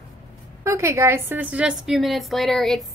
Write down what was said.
Okay guys, so this is just a few minutes later. It's